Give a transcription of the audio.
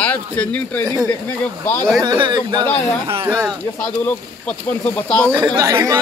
Life changing training देखने के बाद तो मजा आया। ये शायद वो लोग 5500 बचा।